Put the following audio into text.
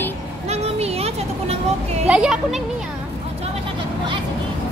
Nang Mia cek tuku nang oke. Lah ya aku neng Mia. Ojo wis ada tuku es iki.